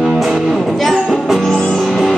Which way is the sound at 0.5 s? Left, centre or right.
Centre.